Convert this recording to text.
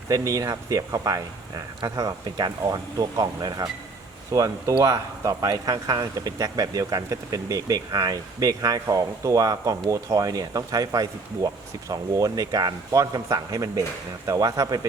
เส้นนี้นะครับเสียบเข้าไปก็เท่ากับเป็นการ on ตัวกล่องเลยนะครับ ส่วนตัวต่อไปข้างๆ จะเป็นแจ็คแบบเดียวกันก็จะเป็นเบรก high เบรก high ของตัวกล่องโวทอยเนี่ยต้องใช้ไฟ 10 บวก 12 โวลต์ในการป้อนคำสั่งให้มันเบรกนะครับแต่ว่าถ้าเป็น